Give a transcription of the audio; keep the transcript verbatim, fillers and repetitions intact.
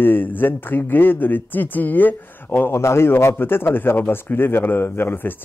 Les intriguer, de les titiller, on, on arrivera peut-être à les faire basculer vers le, vers le festival.